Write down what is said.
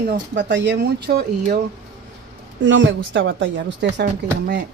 No, batallé mucho y yo no me gusta batallar. Ustedes saben que yo me